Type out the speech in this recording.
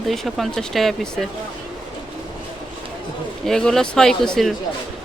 250 টাকা পিসে। এগুলো 6 কুচির।